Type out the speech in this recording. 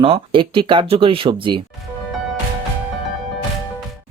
একটি কার্যকরী সবজি।